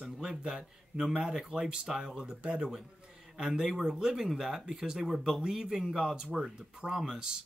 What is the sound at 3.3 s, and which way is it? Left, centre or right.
A man's voice, centre.